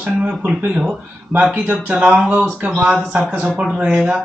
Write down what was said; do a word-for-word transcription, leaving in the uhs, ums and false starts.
में फुलफिल हो। बाकी जब चलाऊंगा उसके बाद सर का सपोर्ट रहेगा।